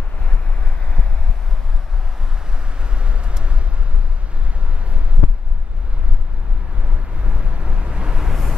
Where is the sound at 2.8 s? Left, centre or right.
Right.